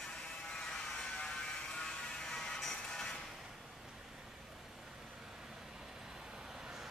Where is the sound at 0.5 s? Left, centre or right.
Centre.